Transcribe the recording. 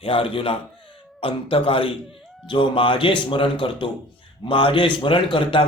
हे अर्जुना, अंतकाळी जो माझे स्मरण करतो, माझे स्मरण करता.